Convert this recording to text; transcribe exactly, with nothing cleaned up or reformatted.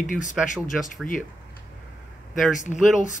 Do special just for you. There's little